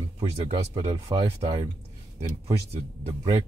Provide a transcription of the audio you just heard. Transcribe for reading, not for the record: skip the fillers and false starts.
Push the gas pedal 5 times, then push the brake.